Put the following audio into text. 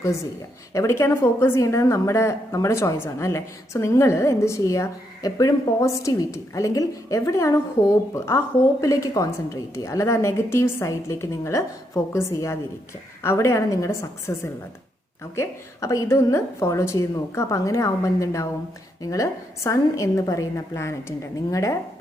ചെയ്യുക. എവിടേക്കാണ് ഫോക്കസ് ചെയ്യേണ്ടത് നമ്മുടെ ചോയ്സാണ്, അല്ലേ? സോ നിങ്ങൾ എന്ത് ചെയ്യുക? എപ്പോഴും പോസിറ്റിവിറ്റി അല്ലെങ്കിൽ എവിടെയാണ് ഹോപ്പ്, ആ ഹോപ്പിലേക്ക് കോൺസെൻട്രേറ്റ് ചെയ്യുക. അല്ലാതെ ആ നെഗറ്റീവ് സൈഡിലേക്ക് നിങ്ങൾ ഫോക്കസ് ചെയ്യാതിരിക്കുക. അവിടെയാണ് നിങ്ങളുടെ സക്സസ് ഉള്ളത്. ഓക്കെ, അപ്പോൾ ഇതൊന്ന് ഫോളോ ചെയ്ത് നോക്കുക. അപ്പോൾ അങ്ങനെ ആവുമ്പോൾ എന്തുണ്ടാവും? നിങ്ങൾ സൺ എന്ന് പറയുന്ന പ്ലാനറ്റിന്റെ നിങ്ങളുടെ